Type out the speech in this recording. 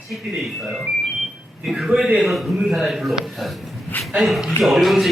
책들이 있어요. 근데 그거에 대해서 묻는 사람이 별로 없어요. 아니, 이게 어려운 책.